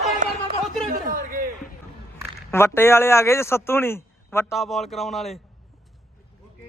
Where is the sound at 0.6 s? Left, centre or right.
Centre.